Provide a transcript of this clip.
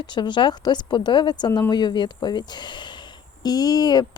Чи вже хтось подивиться на мою відповідь. І